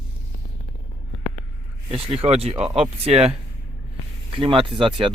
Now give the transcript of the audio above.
Jeśli chodzi o opcje, klimatyzacja.